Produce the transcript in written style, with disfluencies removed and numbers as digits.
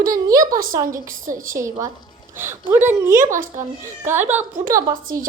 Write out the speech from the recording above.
Burada niye başlangıç şey var? Burada niye başkan? Galiba burada başlayacak.